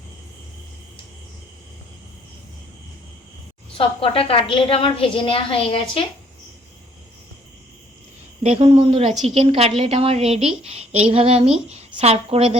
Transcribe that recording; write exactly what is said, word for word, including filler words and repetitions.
সব কটা কাটলেট আমার ভেজে নেওয়া হয়ে গেছে। দেখুন বন্ধুরা, চিকেন কাটলেট আমার রেডি। এইভাবে আমি সার্ভ করে দেব।